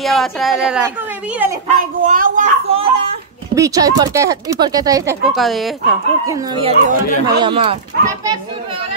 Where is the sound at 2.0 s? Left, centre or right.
Right.